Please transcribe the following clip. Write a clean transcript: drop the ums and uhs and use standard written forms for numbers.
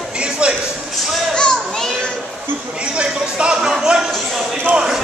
Knees, legs. Knees, legs. Don't stop, no one. Keep going.